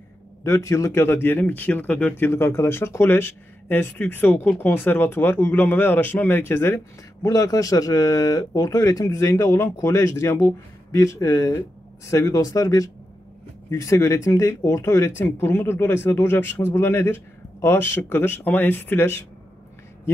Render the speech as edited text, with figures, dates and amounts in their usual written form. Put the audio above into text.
4 yıllık ya da diyelim 2 yıllıkla 4 yıllık arkadaşlar. Kolej, enstitü, yüksekokul, konservatuvar, uygulama ve araştırma merkezleri. Burada arkadaşlar orta öğretim düzeyinde olan kolejdir. Yani bu bir sevgili dostlar bir yüksek öğretim değil, orta öğretim kurumudur. Dolayısıyla doğru cevap şıkkımız burada nedir? A şıkkıdır. Ama enstitüler.